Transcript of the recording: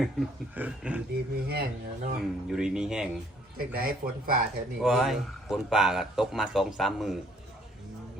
อยู่ดีมีแห้งเนาะ อยู่ดีมีแห้ง จังไดฝนฟ้าแถวนี้ โอ้ยฝนป่าก็ตกมา2-3มื้อ อืม